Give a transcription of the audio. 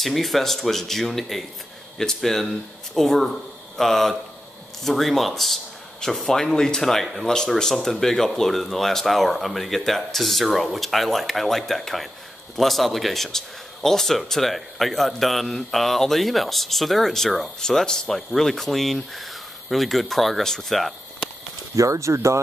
Timmyfest was June 8th. It's been over 3 months. So finally tonight, unless there was something big uploaded in the last hour, I'm going to get that to zero, which I like. I like that kind. Less obligations. Also today, I got done all the emails. So they're at zero. So that's like really clean, really good progress with that. Yards are done.